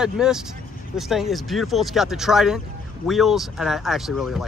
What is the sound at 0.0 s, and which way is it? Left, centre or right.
Speech, centre.